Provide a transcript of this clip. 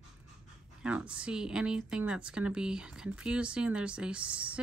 I don't see anything that's going to be confusing. There's a 6.